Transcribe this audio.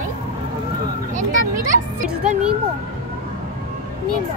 In the middle, it's the Nemo. Nemo.